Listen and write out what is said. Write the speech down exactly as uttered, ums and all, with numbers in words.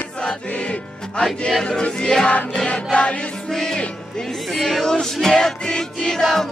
Высоты, а где друзья мне до весны, и сил уж нет идти домой.